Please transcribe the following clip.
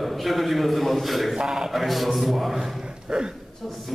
Przechodzimy do tematu prelekcji, a więc do zła.